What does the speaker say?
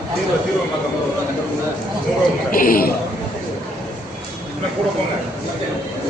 தீர்வை மாற்ற 100 ரூபா இன்னும் கூட போங்க.